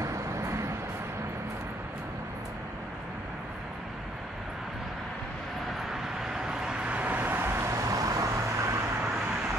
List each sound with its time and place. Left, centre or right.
0.0 s vehicle: right
6.2 s vehicle: centre; by 8.7 s right